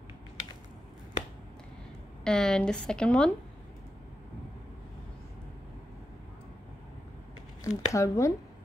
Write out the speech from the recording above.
And the second one. And the third one.